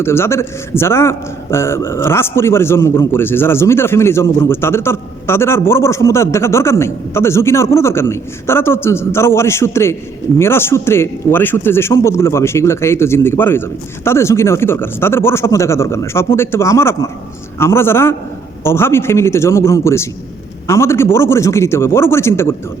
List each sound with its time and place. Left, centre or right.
0.0 s a man's voice: centre